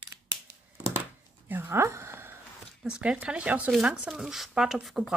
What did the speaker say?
Ja, das Geld kann ich auch so langsam im Spartopf gebrauchen.